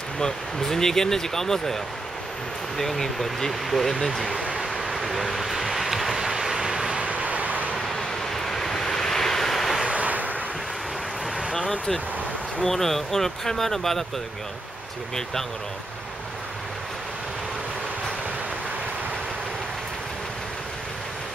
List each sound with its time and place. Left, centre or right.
0.2 s speech: centre
2.8 s speech: centre
4.7 s vehicle: centre
7.0 s vehicle: right
8.3 s vehicle: centre
9.8 s waves: right
12.6 s speech: centre